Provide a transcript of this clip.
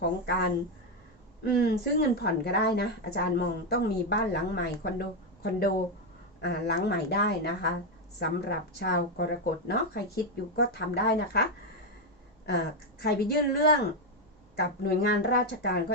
ของการ ซื้อเงินผ่อนก็ได้นะ อาจารย์มองต้องมีบ้านหลังใหม่คอนโด หลังใหม่ได้นะคะสำหรับชาวกรกฎเนาะใครคิดอยู่ก็ทำได้นะคะ ใครไปยื่นเรื่อง กับหน่วยงานราชการก็